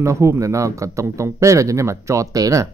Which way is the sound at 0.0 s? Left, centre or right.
Right.